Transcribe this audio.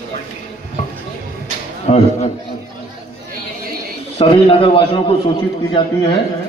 सभी नगरवासियों को सूचित की जाती है।